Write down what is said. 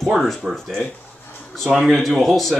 Porter's birthday. So I'm going to do a whole set.